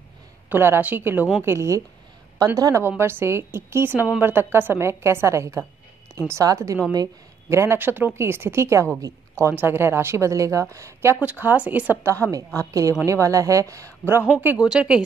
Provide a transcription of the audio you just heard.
तुला राशि के लोगों के लिए 15 नवंबर से 21 नवंबर तक का समय कैसा रहेगा? इन 7 दिनों में ग्रह नक्षत्रों की स्थिति क्या होगी? कौन सा ग्रह राशि बदलेगा? क्या कुछ खास इस सप्ताह में आपके लिए होने वाला है? ग्रहों के गोचर के